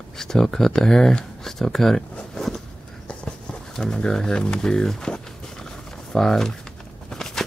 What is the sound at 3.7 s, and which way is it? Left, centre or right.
Speech, centre.